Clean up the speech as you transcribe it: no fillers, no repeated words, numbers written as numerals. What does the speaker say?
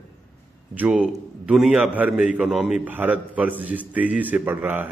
जो दुनिया भर में इकोनॉमी भारतवर्ष जिस तेजी से बढ़ रहा।